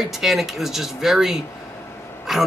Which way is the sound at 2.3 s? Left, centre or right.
Centre.